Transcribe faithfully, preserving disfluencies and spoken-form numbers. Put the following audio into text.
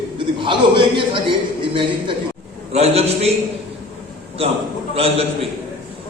যদি ভালো হয়ে গিয়ে থাকে এই ম্যাজিকটা কি? Rajlakshmi, come. Rajlakshmi.